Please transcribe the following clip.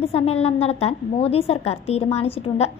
സമ്മേളനം നടത്താൻ മോദി സർക്കാർ തീരുമാനിച്ചിട്ടുണ്ട്.